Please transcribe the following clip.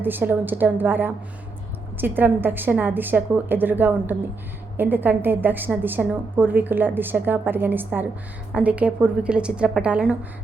దిశలో ఉంచటం ద్వారా చిత్రం దక్షిణ దిశకు ఎదురుగా ఉంటుంది. ఎందుకంటే దక్షిణ దిశను పూర్వీకుల దిశగా పరిగణిస్తారు. అందుకే పూర్వీకుల చిత్రపటాలను.